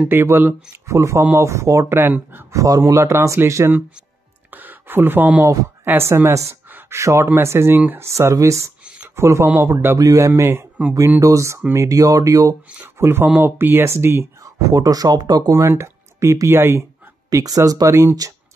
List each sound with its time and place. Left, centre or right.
0.0 s speech: right
1.9 s speech: right
2.5 s a man's voice: right
2.9 s speech: right
4.5 s a sound: right
5.9 s speech: right
9.9 s speech: right
10.5 s speech: right
11.1 s speech: right
13.0 s speech: right
14.4 s speech: right
15.7 s speech: right
17.3 s speech: right